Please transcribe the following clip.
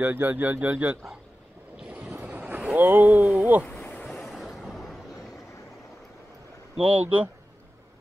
Gel gel gel gel gel. Oo. Ne oldu?